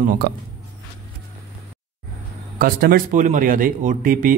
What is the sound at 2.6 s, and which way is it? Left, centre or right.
Speech, right.